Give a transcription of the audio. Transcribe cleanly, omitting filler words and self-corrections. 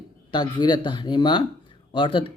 তাকবীরে তাহরিমা, অর্থাৎ।